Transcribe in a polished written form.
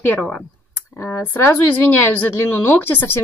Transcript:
Первого. Сразу извиняюсь за длину ногтя, совсем.